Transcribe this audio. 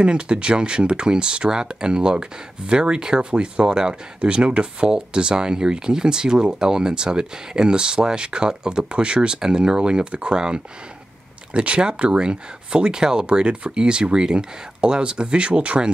Into the junction between strap and lug. Very carefully thought out. There's no default design here. You can even see little elements of it in the slash cut of the pushers and the knurling of the crown. The chapter ring, fully calibrated for easy reading, allows a visual transition.